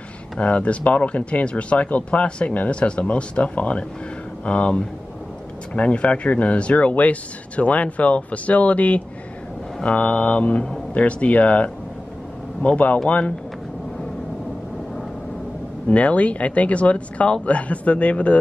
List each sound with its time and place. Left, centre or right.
0.4 s speech: left
15.9 s speech: left